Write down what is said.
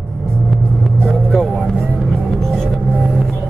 Коротковато немножечко.